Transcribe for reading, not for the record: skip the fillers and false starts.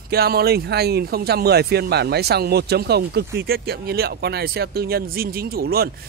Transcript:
Kia Morning 2010 phiên bản máy xăng 1.0 cực kỳ tiết kiệm nhiên liệu. Con này xe tư nhân zin chính chủ luôn.